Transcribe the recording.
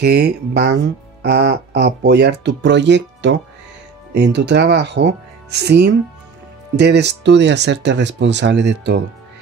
Que van a apoyar tu proyecto en tu trabajo sin debes tú de hacerte responsable de todo.